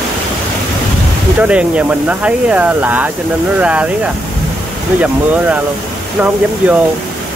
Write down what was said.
Con chó đen nhà mình nó thấy lạ cho nên nó ra riết à, nó dầm mưa ra luôn, nó không dám vô.